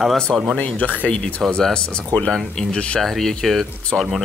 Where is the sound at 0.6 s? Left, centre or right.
Left.